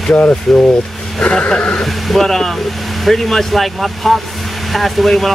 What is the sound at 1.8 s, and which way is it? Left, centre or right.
Speech, centre.